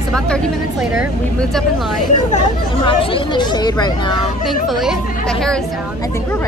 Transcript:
So about 30 minutes later, we moved up in line. And we're actually in the shade right now. Thankfully, the hair is down. I think we're